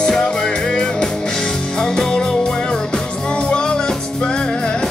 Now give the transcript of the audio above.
I'm gonna wear a 'cause my wallet's fat.